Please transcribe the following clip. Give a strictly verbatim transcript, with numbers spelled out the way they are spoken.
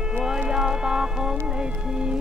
我要把红蕾。